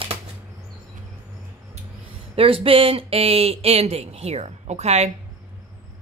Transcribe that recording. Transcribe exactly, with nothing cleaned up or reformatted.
There's been a ending here, okay?